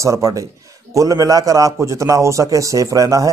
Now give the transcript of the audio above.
असर पड़े। कुल मिलाकर आपको जितना हो सके सेफ रहना है।